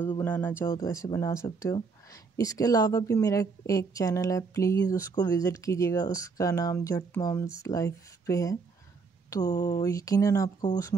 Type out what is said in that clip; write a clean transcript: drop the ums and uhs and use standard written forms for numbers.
बनाना चाहो तो ऐसे बना सकते हो। इसके अलावा भी मेरा एक चैनल है, प्लीज़ उसको विज़िट कीजिएगा, उसका नाम जट मॉम्स लाइफ पे है। तो यकीनन आपको उसमें।